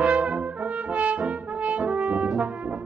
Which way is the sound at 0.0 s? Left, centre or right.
Centre.